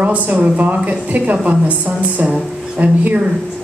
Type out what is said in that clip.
Also evocative, pick up on the sunset, and here.